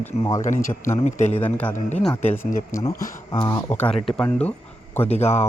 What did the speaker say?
మామూలుగా నేను చెప్తున్నాను, మీకు తెలియదని కాదండి, నాకు తెలిసింది చెప్తున్నాను. ఒక అరటిపండు, కొద్దిగా.